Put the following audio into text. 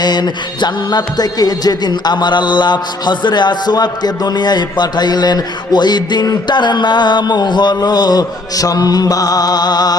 জান্নাত থেকে যেদিন আমার আল্লাহ হজরে আসওয়াদকে দুনিয়ায় পাঠাইলেন, ওই দিনটার নাম হলো সোমবার।